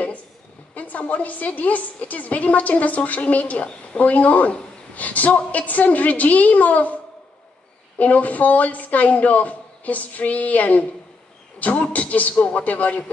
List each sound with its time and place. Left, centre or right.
0.7 s a woman's voice: left
8.0 s a woman's voice: left